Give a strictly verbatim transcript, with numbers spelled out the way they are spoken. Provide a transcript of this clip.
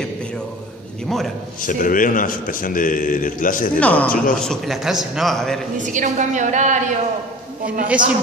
Pero demora. ¿Se prevé una suspensión de, de clases de no, los chicos? No, las clases no, a ver. Ni siquiera un cambio de horario. Por la Es